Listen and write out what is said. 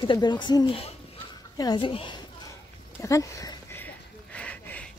Kita belok sini. Ya nggak sih? Ya kan?